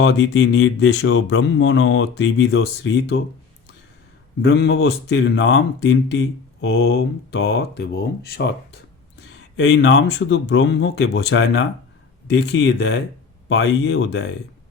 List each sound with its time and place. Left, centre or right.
0.0 s speech: left
4.4 s speech: left